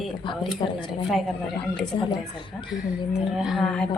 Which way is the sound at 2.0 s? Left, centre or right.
Left.